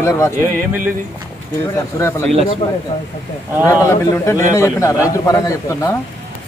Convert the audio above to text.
ఏ mill ఇది? ఇది sir Suryapalli mill ఉంటే నేనే చెప్పిన, రైతుల పరంగా చెప్తున్నా.